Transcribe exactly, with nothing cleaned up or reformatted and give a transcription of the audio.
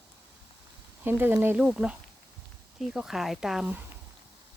เห็นแต่ในรูปเนาะ ที่เขาขายตาม